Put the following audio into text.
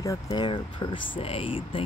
Up there per se. You'd think.